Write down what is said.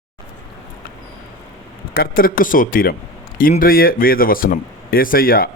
கர்த்தருக்கு சோத்திரம். இன்றைய வேதவசனம் ஏசாயா.